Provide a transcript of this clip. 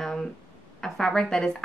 A fabric that is